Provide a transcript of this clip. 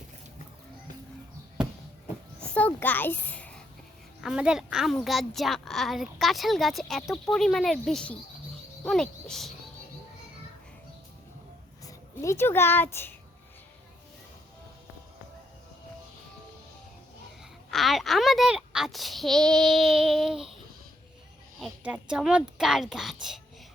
So guys, আমাদের আম গাছ আর কাঁঠাল গাছ এত পরিমাণের বেশি, অনেক বেশি। লিচু গাছ। আর আমাদের আছে একটা চমৎকার গাছ।